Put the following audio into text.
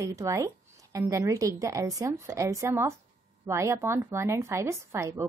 8y, and then we'll take the LCM. So LCM of y upon 1 and 5 is 5.